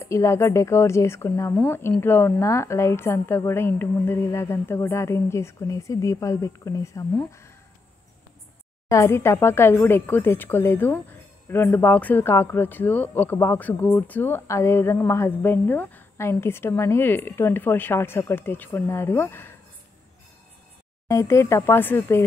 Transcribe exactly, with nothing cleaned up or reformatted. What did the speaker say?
ఇలాగ డెకోర్ చేసుకున్నాము. ఇంట్లో ఉన్న లైట్స్ అంతా కూడా ఇంటి ముందు ఇలాగంతా కూడా అరేంజ్ చేసుకునేసి దీపాలు పెట్టుకునేసాము. ఈసారి టపాకాయలు కూడా ఎక్కువ తెచ్చుకోలేదు. రెండు బాక్సులు కాక్రోచ్లు, ఒక బాక్స్ గూడ్స్, అదేవిధంగా మా హస్బెండ్ ఆయనకి ఇష్టమని twenty four shorts ఒకటి తెచ్చుకున్నారు. అయితే టపాసులు.